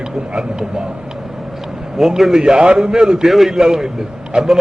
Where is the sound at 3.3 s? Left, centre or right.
Centre.